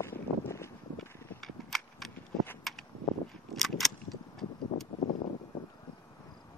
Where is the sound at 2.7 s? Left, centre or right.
Centre.